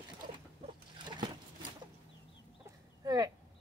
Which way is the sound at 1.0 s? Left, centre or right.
Centre.